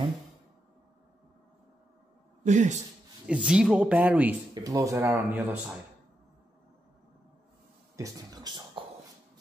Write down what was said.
Look at this. It's zero batteries. It blows it out on the other side. This thing looks so cool.